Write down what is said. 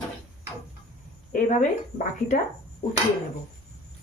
এইভাবে বাকিটা উঠিয়ে নেব।